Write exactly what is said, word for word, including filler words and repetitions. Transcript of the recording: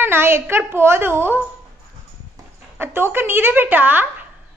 నా ఎక్కడ పోదు, ఆ తోక నీదే బేటా.